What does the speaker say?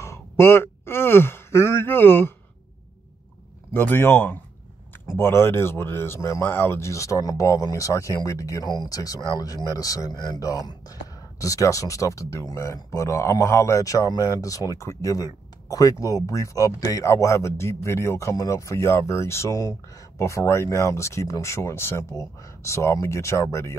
But here we go. Another yawn. But it is what it is, man. My allergies are starting to bother me, so I can't wait to get home and take some allergy medicine and just got some stuff to do, man. But I'm going to holler at y'all, man. Just want to give a quick little brief update. I will have a deep video coming up for y'all very soon. But for right now, I'm just keeping them short and simple. So I'm going to get y'all ready.